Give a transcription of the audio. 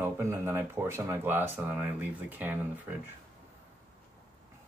Open, and then I pour some in a glass, and then I leave the can in the fridge.